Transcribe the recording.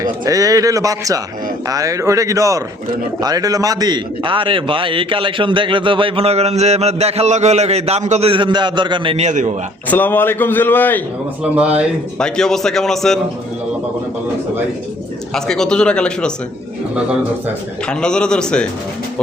এইটা হলো বাচ্চা, আর ওইটা কি ডর, আর এটা হলো মাদি। আরে ভাই, এই কালেকশন দেখলে তো ভাই মনে করেন যে মানে দেখার লগে লগে দাম কত দিয়েছেন দেওয়ার দরকার নেই, নিয়ে দেবো। আসসালামু আলাইকুম জুয়েল ভাই। ওয়ালাইকুম আসসালাম ভাই। ভাই কি অবস্থা, কেমন আছেন? আলহামদুলিল্লাহ, আল্লাহ পাক অনেক ভালো রাখছে ভাই। আজকে কত জোড়া কালেকশন আছে? ঠান্ডা জ্বরে ধরছে আজকে। ঠান্ডা জোড়া ধরছে।